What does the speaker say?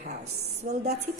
House. Well, that's it.